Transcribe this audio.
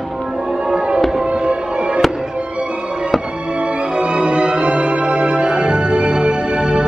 (no speech)